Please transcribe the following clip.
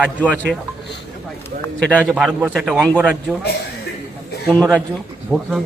রাজ্য আছে, সেটা হচ্ছে ভারতবর্ষের একটা অঙ্গরাজ্য, পূর্ণরাজ্য।